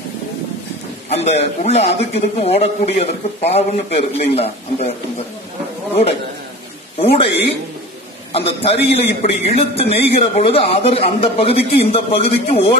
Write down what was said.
அந்த உள்ள அதுக்கு இதுக்கும் ஓடக்கூடியதற்கு பாவுன்னு பேர் இல்லைங்களா? அந்த ஊடை அந்த தறியில இப்படி இழுத்து நெய்கிற பொழுது அந்த பகுதிக்கு இந்த பகுதிக்கு.